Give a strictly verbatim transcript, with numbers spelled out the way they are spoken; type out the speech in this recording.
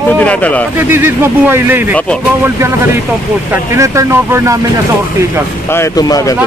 Po dinadala? Kasi this is Mabuhay Lane eh. Opo. So, bawal talaga rito ang push cart. Tina-turn over namin yan sa Ortigas. Ah, ito mga ganito.